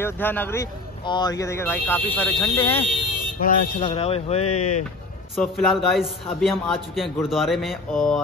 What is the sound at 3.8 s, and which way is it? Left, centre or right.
Speech, centre.